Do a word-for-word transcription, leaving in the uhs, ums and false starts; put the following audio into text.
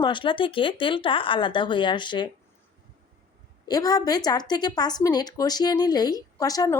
মশলা থেকে তেলটা আলাদা হয়ে আসে। এভাবে চার থেকে পাঁচ মিনিট কষিয়ে নিলেই কষানো।